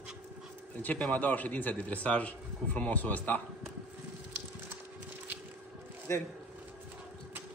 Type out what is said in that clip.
Începem a doua ședință de dresaj cu frumosul ăsta. Zen.